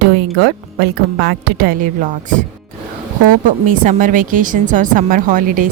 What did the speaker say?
Doing good. Welcome back to Daily Vlogs. Hope me summer vacations or summer holidays.